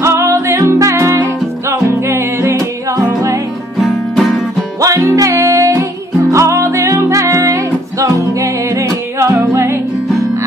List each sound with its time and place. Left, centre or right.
0.0 s music: right
3.8 s music: centre
4.7 s music: right